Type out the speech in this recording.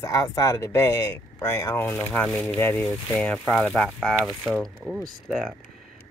Outside of the bag, right? I don't know how many that is, fam. Probably about 5 or so. Ooh, snap.